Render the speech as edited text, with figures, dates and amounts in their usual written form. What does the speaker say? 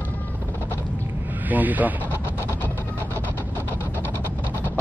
Tingnan dito.